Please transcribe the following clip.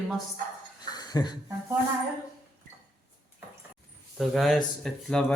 મસ્ત. ફોન આવ્યો. તો ગાઈસ, એટલા.